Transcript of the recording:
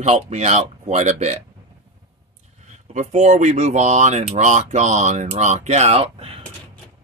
Helped me out quite a bit. But before we move on and rock on and rock out,